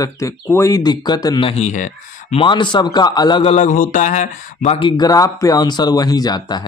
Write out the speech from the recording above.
सकते हैं, कोई दिक्कत नहीं है। मान सबका अलग अलग होता है, बाकी ग्राफ पे आंसर वही जाता है।